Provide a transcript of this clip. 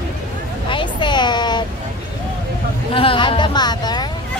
I said, I'm the mother.